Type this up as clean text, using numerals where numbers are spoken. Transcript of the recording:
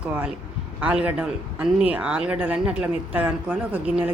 ఆలుగడ్డలన్నీ అట్లా మెత్తగా అనుకొని ఒక గిన్నెలో.